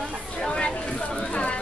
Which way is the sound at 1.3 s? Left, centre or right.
Left.